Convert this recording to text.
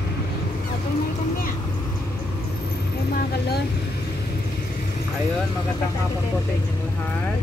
เอาไปไหนกันเนี่ย ไม่มากันเลย Ayun, magandang hapon po sa inyong lahat.